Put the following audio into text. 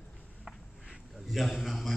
Yang namanya.